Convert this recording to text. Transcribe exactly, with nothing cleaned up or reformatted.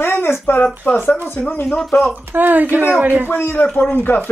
Niveles para pasarnos en un minuto. Ay, qué barbaridad. Creo que puede ir por un café.